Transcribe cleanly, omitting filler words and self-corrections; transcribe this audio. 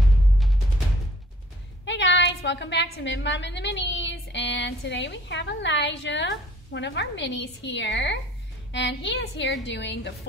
Hey guys, welcome back to Mitt Mom and the Minis, and today we have Elijah, one of our minis here, and he is here doing the